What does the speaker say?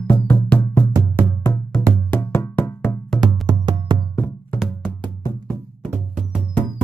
(no speech)